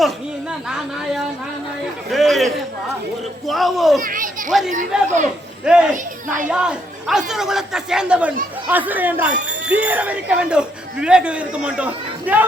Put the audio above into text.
நீ என்ன நான் நாயா நான் நாயா? ஏய், ஒரு கோவம், ஒரு விவேகம். ஏய், நான் யார்? அசுர குலத்தை சேர்ந்தவன். அசுரன் என்றால் வீரம் இருக்க வேண்டும், விவேகம் இருக்க வேண்டும்.